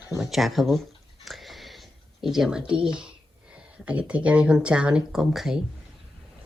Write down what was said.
আমার চা খাবো। এই যে আমার টি, আগে থেকে আমি এখন চা অনেক কম খাই।